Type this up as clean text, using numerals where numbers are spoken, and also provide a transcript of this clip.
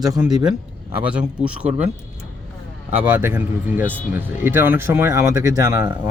যখন দিবেন, আবার যখন পুশ করবেন, আবার দেখেন লুকিং গ্লাস। এটা অনেক সময় আমাদেরকে জানা।